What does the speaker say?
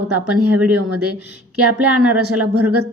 आपण ह्या व्हिडिओमध्ये की आपल्या अनारशाला भरगच्च.